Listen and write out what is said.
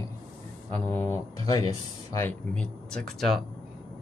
高いです。はい。めっちゃくちゃ。